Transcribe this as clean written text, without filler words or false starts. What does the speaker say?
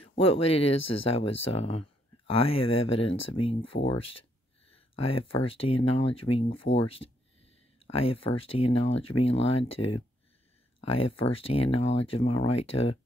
What it is, is I have evidence of being forced. I have first-hand knowledge of being forced. I have first-hand knowledge of being lied to. I have first-hand knowledge of my right to